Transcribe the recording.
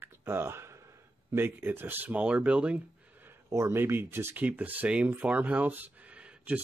make it a smaller building, or maybe just keep the same farmhouse. Just